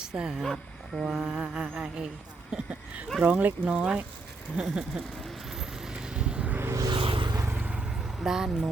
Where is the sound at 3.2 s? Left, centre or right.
Right.